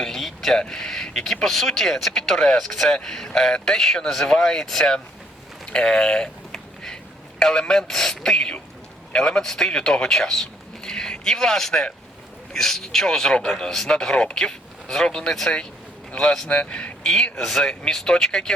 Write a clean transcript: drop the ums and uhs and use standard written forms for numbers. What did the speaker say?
Століття, які, по суті, це пітореск, це те, що називається елемент стилю того часу. І, власне, з чого зроблено? З надгробків зроблений цей, власне, і з місточка, який